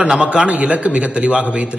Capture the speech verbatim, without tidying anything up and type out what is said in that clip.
நமக்கான இலக்கு மிக தெளிவாக வைத்து.